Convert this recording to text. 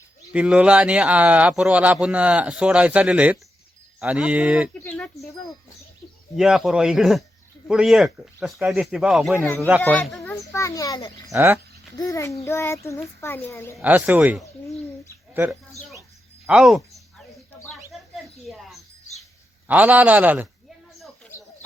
पिल्लोला आणि अपूर्वाला आपण सोडायला चाललेलो आहेत. आणि किती नटली बघ. या अपूर्वा इकडं पुढे एक कसं काय दिसते बाबा बहिणीला दाखवाय. डोळ्यातूनच पाणी आलं. हा. धुरण डोळ्यातूनच पाणी आलं. असं होय. तर आओ, आलं आलं आलं आलं.